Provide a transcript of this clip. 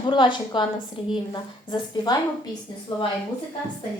Бурлаченко Анна Сергіївна. Заспіваймо пісню. Слова і музика.